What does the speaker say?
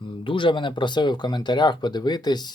Дуже мене просили в коментарях подивитись.